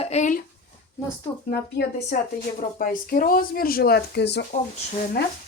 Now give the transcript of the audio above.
L. Наступна 50 європейський розмір, жилетки з овчини.